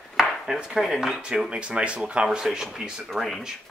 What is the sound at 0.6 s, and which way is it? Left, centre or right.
Speech, centre.